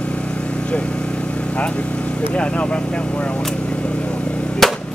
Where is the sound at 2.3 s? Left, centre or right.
Left.